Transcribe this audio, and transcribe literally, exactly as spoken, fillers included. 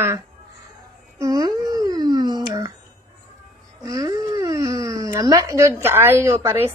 Mmm. Mmm. Lami jud kaayo pares.